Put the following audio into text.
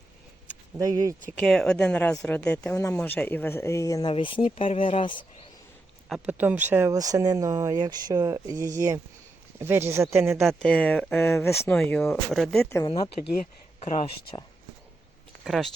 Даю їй тільки один раз родити. Вона може і навесні перший раз, а потім ще восени, ну, якщо її вирізати, не дати весною родити, вона тоді краща. Краще.